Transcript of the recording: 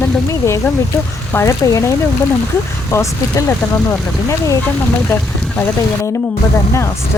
ഉമ്മി വേഗം വിട്ടു, മഴ പെയ്യണതിന് മുമ്പ് നമുക്ക് ഹോസ്പിറ്റലിൽ എത്തണമെന്ന് പറഞ്ഞു. പിന്നെ വേഗം നമ്മൾ മഴ പെയ്യണതിന് മുമ്പ് തന്നെ ആസ്റ്റർ.